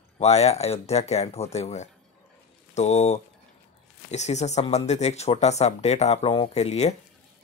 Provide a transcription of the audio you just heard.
Via Ayodhya cantt होते हुए। तो इसी से संबंधित एक छोटा सा अपडेट आप लोगों के लिए।